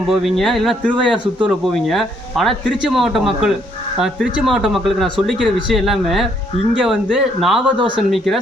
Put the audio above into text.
போவீங்க, இல்லைன்னா திருவையாறு சுத்தூரில் போவீங்க. ஆனால் திருச்சி மாவட்ட மக்களுக்கு நான் சொல்லிக்கிற விஷயம் எல்லாமே, இங்கே வந்து நாகதோஷம் நீக்கிற